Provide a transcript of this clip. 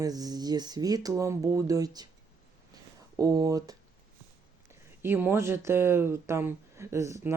Зі світлом будуть. От. І можете там.